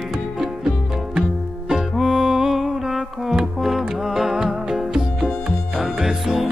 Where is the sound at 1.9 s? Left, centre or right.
Centre.